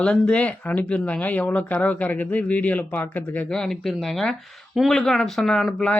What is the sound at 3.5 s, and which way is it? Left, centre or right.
Speech, centre.